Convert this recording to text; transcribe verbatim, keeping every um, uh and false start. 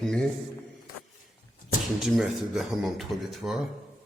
Kimi ikinci mərtəbədə hamam tualet var.